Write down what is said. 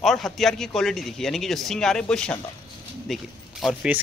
और हथियार की क्वालिटी देखिए, यानी कि जो सिंग आ रहे बहुत शानदार देखिए। और फेस।